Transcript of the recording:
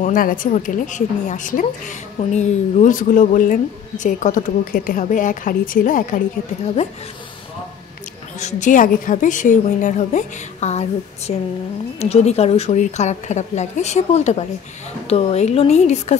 ওনার আছে হোটেলে, সে নিয়ে আসলেন। উনি রুলসগুলো বললেন যে কতটুকু খেতে হবে। এক হাঁড়ি ছিল, এক হাঁড়ি খেতে হবে। যে আগে খাবে সেই উইনার হবে। আর হচ্ছে যদি কারো শরীর খারাপ খারাপ লাগে সে বলতে পারে। তো এগুলো নিয়েই ডিসকাস।